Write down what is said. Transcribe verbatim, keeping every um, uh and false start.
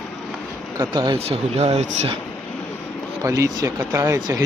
Катаються, гуляються. Поліція катається.